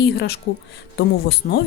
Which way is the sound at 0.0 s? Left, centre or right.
Left.